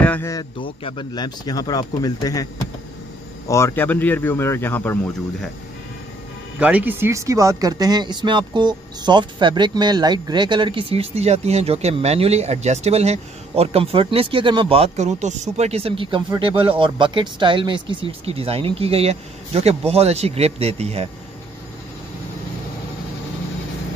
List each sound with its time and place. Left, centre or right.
0.0 s speech: centre
6.6 s speech: centre; by 21.1 s right